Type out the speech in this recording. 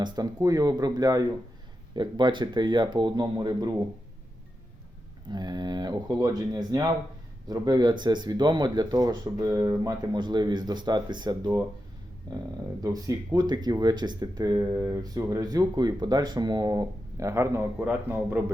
На станку я обробляю. Як бачите, я по одному ребру охолодження зняв. Зробив я це свідомо для того, щоб мати можливість достатися до всіх кутиків, вичистити всю грязюку і в подальшому гарно, акуратно обробити.